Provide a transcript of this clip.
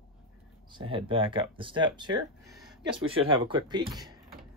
So head back up the steps here. I guess we should have a quick peek.